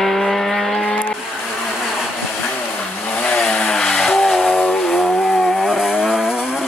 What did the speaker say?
(no speech)